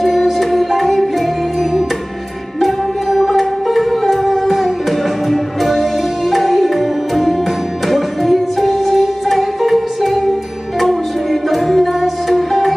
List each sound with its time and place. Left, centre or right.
0.0 s music: centre
11.5 s music: centre